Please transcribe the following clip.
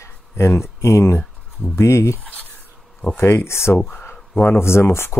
and in B. Okay, so one of them, of